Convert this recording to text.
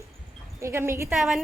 ఇక మిగతావన్నీ.